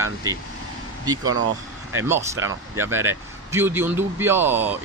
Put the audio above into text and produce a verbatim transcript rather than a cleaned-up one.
Dicono e mostrano di avere più di un dubbio.